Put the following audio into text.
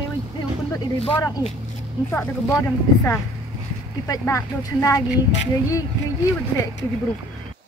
Dei u pynlut i dei bor yong i. Ymtoh da ka bor yong ki pisa. Ki paidbah daw chna ki ya iwa leh ki bru.